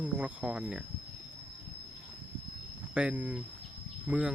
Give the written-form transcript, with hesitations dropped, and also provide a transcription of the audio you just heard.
โรงละครเนี่ย เป็น เมือง